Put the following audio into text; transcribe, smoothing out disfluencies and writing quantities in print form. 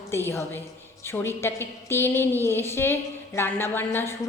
করতেই হবে। শরীরটাকে টেনে নিয়ে এসে রান্নাবান্না শুরু।